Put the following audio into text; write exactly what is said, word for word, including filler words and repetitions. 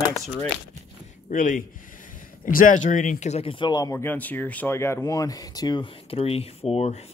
Max Direct. Really exaggerating because I can fit a lot more guns here. So I got one, two, three, four,